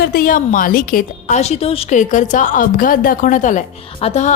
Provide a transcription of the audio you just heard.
करते या मालिकेत आशुतोष केळकरचा अपघात दाखवण्यात आलाय. आता हा